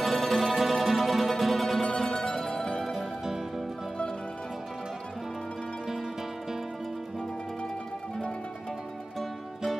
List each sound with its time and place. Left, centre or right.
0.0 s music: centre; by 2.8 s left
2.9 s music: centre